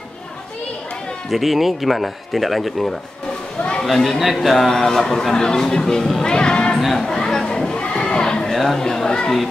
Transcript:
Jadi ini gimana tindak lanjut ini, Pak? Lanjutnya kita laporkan dulu ke lapangannya, ke ya, yang harus di.